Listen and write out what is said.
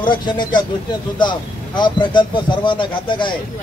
संरक्षणाच्या दृष्टीने सुद्धा हा प्रकल्प सर्वांना घातक आहे.